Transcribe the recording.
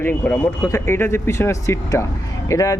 করা। মোট কথা এটা যে পিছনের সিটটা, এটা।